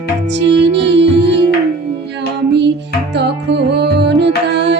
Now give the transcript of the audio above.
চিনি আমি তখন।